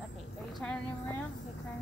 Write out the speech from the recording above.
Okay, are you turning him around? Okay, turn.